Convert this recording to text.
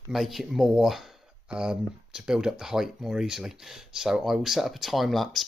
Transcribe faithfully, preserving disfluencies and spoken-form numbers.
make it more, um, to build up the height more easily. So I will set up a time lapse.